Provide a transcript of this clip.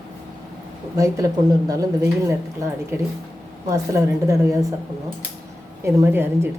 வயிற்றுல புண்ணு இருந்தாலும் இந்த வெயில் நேரத்துக்குலாம் அடிக்கடி மாதத்தில் 2 தடவையாவது சாப்பிட்ணும். இது மாதிரி அரிஞ்சு.